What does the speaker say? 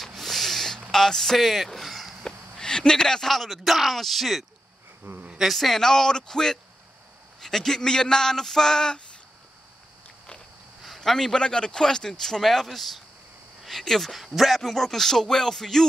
I said, nigga, that's Hollow Da Don shit. And saying all to quit and get me a 9 to 5. I mean, but I got a question from Elvis. If rapping working so well for you,